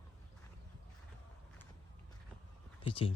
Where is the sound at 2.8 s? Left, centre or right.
Centre.